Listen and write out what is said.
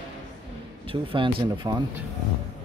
Two fans in the front.